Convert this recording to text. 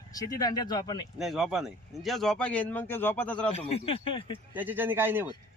शेती धंद्यात झोपा नाही. नाही, झोपा नाही. ज्या झोपा घेईन मग ते झोपातच राहतो मग तो. त्याच्याच्याने काही नाही होत.